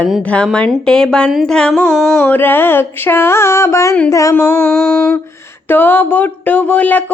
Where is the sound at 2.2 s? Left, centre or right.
Left.